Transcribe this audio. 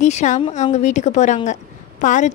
ஷாம் அவங்க வீட்டுக்கு போகிறாங்க. பாரு.